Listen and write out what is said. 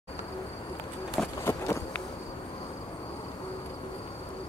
(no speech)